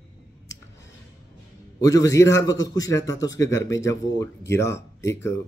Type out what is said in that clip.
वो जो वज़ीर हर वक्त खुश रहता था उसके घर में, जब वो गिरा एक।